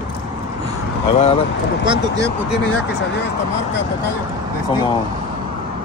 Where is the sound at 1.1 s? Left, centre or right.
Centre.